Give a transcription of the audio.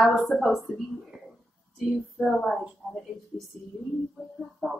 I was supposed to be here. Do you feel like at a HBCU you would have felt